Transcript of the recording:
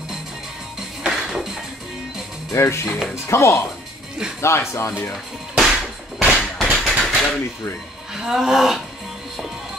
There she is. Come on. Nice, Andia. 73.